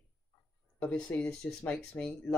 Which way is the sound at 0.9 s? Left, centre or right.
Centre.